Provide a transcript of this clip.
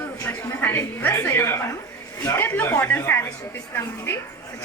Lakshmi handloom. So ఈరోజు మనం ఇక్కట్లో cotton saris చూపిస్తామండి.